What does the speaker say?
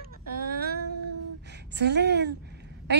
Soleil.